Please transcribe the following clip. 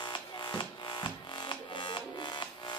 (no speech)